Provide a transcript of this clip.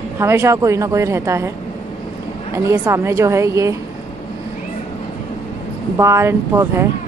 हमेशा कोई ना कोई रहता है। एंड ये सामने जो है ये बार एंड पब है।